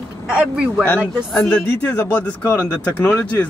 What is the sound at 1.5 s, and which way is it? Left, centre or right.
Speech, left.